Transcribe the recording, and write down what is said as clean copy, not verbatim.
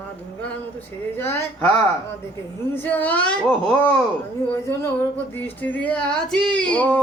মা দুর্গার মতো সেজে যায়। হ্যাঁ। আমার দেখে হিংসে হয়। ওহো। আমি ওই জন্য ওর উপর দৃষ্টি দিয়ে আছি। ও।